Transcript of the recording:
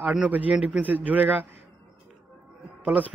Arduino को GND pin से जुड़ेगा, प्लस।